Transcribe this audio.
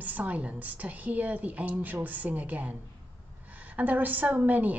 Silence to hear the angels sing again. And there are so many.